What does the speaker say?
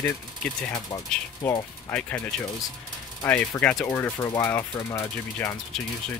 Didn't get to have lunch. Well, I kind of chose. I forgot to order for a while from Jimmy John's, which I usually